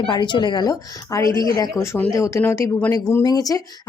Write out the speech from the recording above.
বাড়ি চলে গেল। আর এদিকে দেখো সন্ধে হতে না হতেই ভুবনে ঘুম ভেঙেছে।